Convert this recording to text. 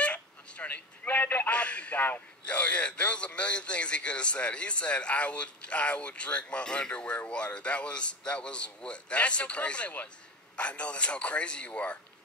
I'm starting. You had that option, Don. Yo, yeah, there was a million things he could have said. He said, I would drink my underwear water. That was what. That's how confident I was. I know, that's how crazy you are.